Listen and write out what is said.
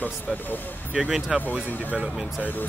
Clustered up. If you're going to have housing developments or those